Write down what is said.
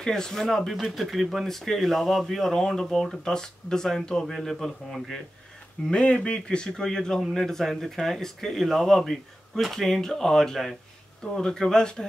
इसमें ना अभी भी तकरीबन इसके अलावा भी around about 10 design तो अवेलेबल होंगे। मे भी किसी को ये जो हमने डिज़ाइन दिखाया है इसके अलावा भी कोई चेंज आ जाए तो रिक्वेस्ट।